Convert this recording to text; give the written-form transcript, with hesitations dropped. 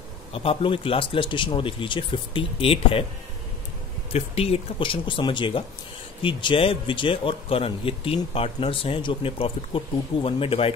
अब आप लोग एक लास्ट इलस्ट्रेशन और देख लीजिए, 58 है। 58 का क्वेश्चन को समझिएगा कि जय, विजय और करण ये तीन पार्टनर्स हैं जो अपने प्रॉफिट को 2 2 1 में डिवाइड।